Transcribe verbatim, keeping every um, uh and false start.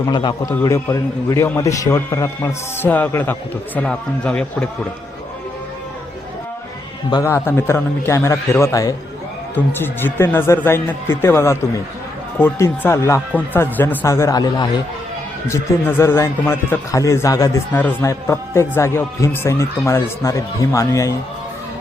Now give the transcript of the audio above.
तुम्हाला दाखवतो व्हिडिओपर्यंत, व्हिडिओमध्ये शेवटपर्यंत तुम्हाला सगळं दाखवतो. चला, आपण जाऊया पुढे पुढे. बघा आता मित्रांनो, मी कॅमेरा फिरवत आहे. तुमची जिथे नजर जाईल ना तिथे बघा तुम्ही, कोटींचा लाखोंचा जनसागर आलेला आहे. जिथे नजर जाईल तुम्हाला तिथं खाली जागा दिसणारच नाही. प्रत्येक जागेवर भीम सैनिक तुम्हाला दिसणार आहे, भीम अनुयायी.